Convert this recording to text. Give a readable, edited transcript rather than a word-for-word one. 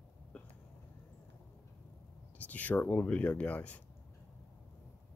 Just a short little video, guys.